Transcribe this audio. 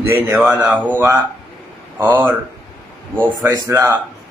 देने वाला होगा और वो फैसला।